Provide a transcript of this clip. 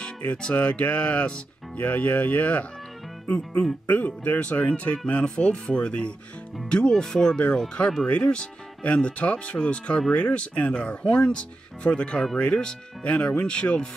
It's a gas. Yeah, yeah, yeah. Ooh, ooh, ooh. There's our intake manifold for the dual 4-barrel carburetors, and the tops for those carburetors, and our horns for the carburetors, and our windshield.